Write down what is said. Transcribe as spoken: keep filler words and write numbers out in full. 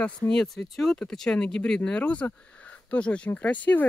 Сейчас не цветет. Это чайно-гибридная роза. Тоже очень красивая.